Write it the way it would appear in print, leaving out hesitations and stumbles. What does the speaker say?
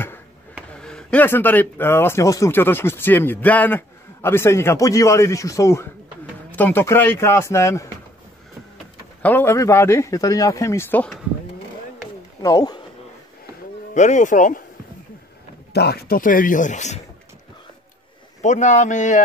Jinak jsem tady vlastně hostům chtěl trošku zpříjemnit den, aby se někam podívali, když už jsou v tomto kraji krásném. Hello everybody, je tady nějaké místo? No. Where are you from? Tak, toto je výhledost. Pod námi je